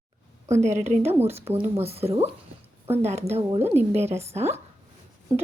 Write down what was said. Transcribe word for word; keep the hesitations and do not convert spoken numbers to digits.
ಒಂದು ಎರಡರಿಂದ ಮೂರು ಸ್ಪೂನು ಮೊಸರು, ಒಂದು ಅರ್ಧ ಹೋಳು ನಿಂಬೆ ರಸ. ಅಂದರೆ.